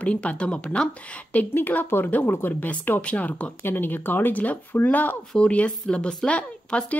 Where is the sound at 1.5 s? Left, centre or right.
Left.